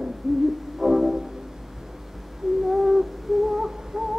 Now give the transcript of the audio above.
Nel suo.